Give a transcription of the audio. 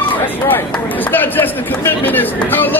That's right. It's not just the commitment, it's how long.